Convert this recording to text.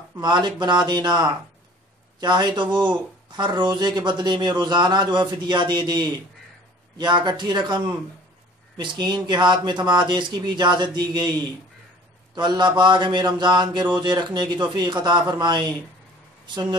मालिक बना देना। चाहे तो वो हर रोज़े के बदले में रोज़ाना जो है फ़िदिया दे दे या इकट्ठी रकम मिस्कीन के हाथ में थमा दे, इसकी भी इजाज़त दी गई। तो अल्लाह पाक हमें रमज़ान के रोज़े रखने की तौफ़ीक़ अता फ़रमाए। सुन्नत।